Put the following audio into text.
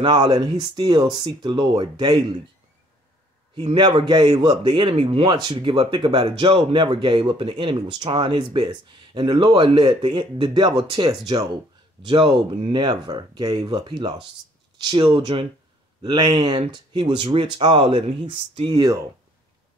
And all that, and he still seek the Lord daily. He never gave up. The enemy wants you to give up. Think about it. Job never gave up, and the enemy was trying his best. And the Lord let the devil test Job. Job never gave up. He lost children, land. He was rich, all that, and he still